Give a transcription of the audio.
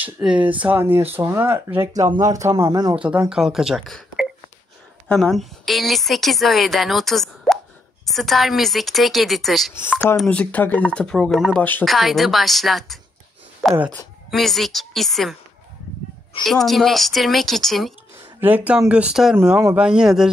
Saniye sonra reklamlar tamamen ortadan kalkacak. Hemen 58 öğeden 30. Star Music Tag Editor. Star Music Tag Editor programını başlatıyorum. Kaydı başlat. Evet. Müzik, isim. Şu anda Etkinleştirmek için reklam göstermiyor ama ben yine de